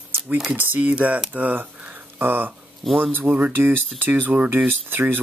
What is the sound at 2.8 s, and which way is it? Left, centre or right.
Speech, centre.